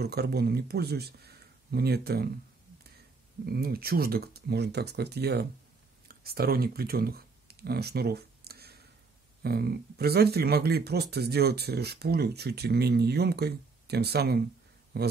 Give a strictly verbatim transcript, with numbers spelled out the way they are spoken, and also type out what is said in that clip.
Флюорокарбоном не пользуюсь. Мне это, ну, чуждо, можно так сказать. Я сторонник плетеных шнуров. Производители могли просто сделать шпулю чуть менее емкой, тем самым